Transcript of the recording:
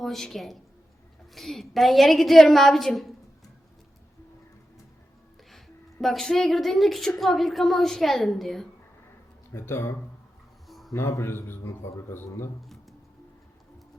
Hoş gel. Ben yere gidiyorum abicim. Bak şuraya girdiğinde küçük fabrikama hoş geldin diyor. E tamam. Ne yapacağız biz bunun fabrikasında?